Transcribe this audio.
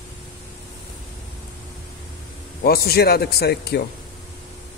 Ó a sujeirada que sai aqui, ó.